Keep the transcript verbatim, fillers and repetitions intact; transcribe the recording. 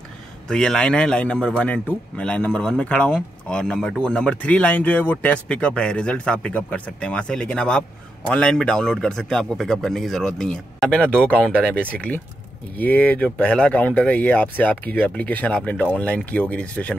तो ये लाइन है, line number one and two. मैं line number one में खड़ा हूँ और नंबर टू और number three line जो है वो टेस्ट पिकअप है, रिजल्ट्स आप पिकअप कर सकते हैं वहाँ से। लेकिन अब आप ऑनलाइन भी डाउनलोड कर सकते हैं, आपको पिकअप करने की ज़रूरत नहीं है। यहाँ पे ना दो काउंटर हैं बेसिकली। ये जो पहला काउंटर है ये आपसे आपकी जो एप्लीकेशन आपने ऑनलाइन की होगी रजिस्ट्रेशन।